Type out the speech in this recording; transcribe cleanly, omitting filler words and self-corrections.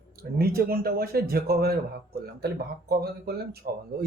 নিচে কোনটা বসে? যে কভাগে ভাগ করলাম, তাহলে ভাগ ক ভাগে করলাম? ছ ভাগে। ওই।